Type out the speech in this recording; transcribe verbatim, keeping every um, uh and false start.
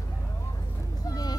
綺麗。